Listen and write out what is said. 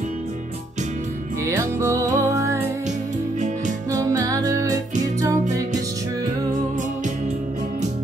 Young boy, no matter if you don't think it's true.